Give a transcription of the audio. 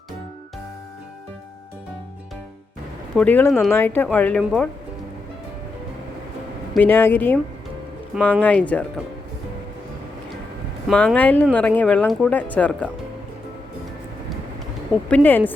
പൊടികൾ നന്നായിട്ട് വഴലുമ്പോൾ വിനാഗിരിയും മാങ്ങായും ചേർക്കണം. മാങ്ങായിൽ നിന്നിറങ്ങിയ വെള്ളം കൂടെ ചേർക്കാം. ഉപ്പിന്റെ.